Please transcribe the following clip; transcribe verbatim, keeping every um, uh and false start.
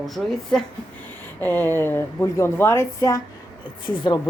Продовжується. Е, Бульйон вариться, ці зробили.